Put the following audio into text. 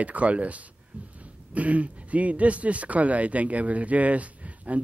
Colors. See, this color I think I will just, and.